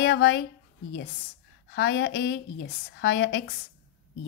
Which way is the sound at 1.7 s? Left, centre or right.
Left.